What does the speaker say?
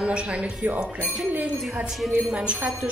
Wahrscheinlich hier auch gleich hinlegen. Sie hat hier neben meinem Schreibtisch